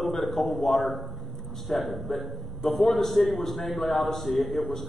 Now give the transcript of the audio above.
Little bit of cold water, it's tepid. But before the city was named Laodicea, it was